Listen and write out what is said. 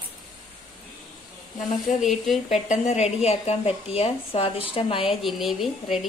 നമുക്ക് വീട്ടിൽ പെട്ടെന്ന് റെഡിയാക്കാൻ പറ്റിയ സ്വാദിഷ്ടമായ ജിലേബി റെഡി.